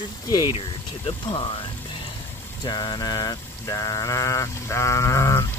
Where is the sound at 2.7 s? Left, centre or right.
Left.